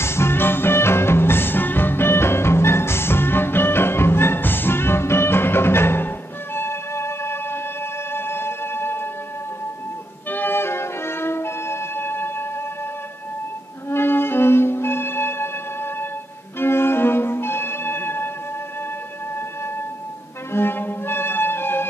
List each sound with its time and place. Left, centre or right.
0.0 s music: left
10.3 s music: left
13.8 s music: left
20.5 s music: left